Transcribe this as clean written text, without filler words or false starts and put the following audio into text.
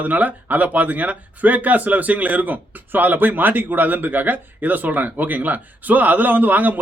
அதனால அதை பார்த்துங்க. ஏன்னா ஃபேக்காக சில விஷயங்கள் இருக்கும். ஸோ அதில் போய் மாட்டிக்க கூடாதுன்றதுக்காக இதை சொல்கிறேன். ஓகேங்களா? ஸோ அதில் வந்து வாங்க.